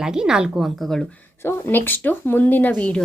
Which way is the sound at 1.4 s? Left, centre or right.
Left.